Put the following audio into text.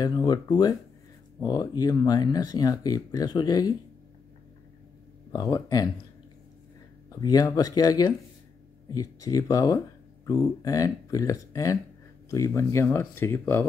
N over 2 है और ये माइनस यहाँ के ये प्लस हो जाएगी पावर एन। अब यहाँ पास क्या आ गया, ये 3 power 2n plus n, तो ये बन गया हमारा 3 पावर।